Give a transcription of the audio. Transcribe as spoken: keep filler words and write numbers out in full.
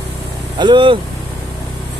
Halo.